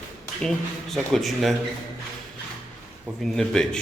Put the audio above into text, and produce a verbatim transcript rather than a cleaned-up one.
I za godzinę powinny być.